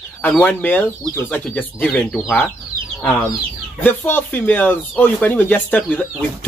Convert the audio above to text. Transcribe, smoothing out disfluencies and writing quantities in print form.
And one male, which was actually just given to her. The four females, or you can even just start with